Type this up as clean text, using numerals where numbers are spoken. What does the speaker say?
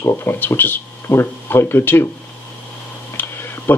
Points, which were quite good too. But